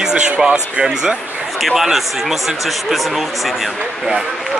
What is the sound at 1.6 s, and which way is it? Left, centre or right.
Speech, centre.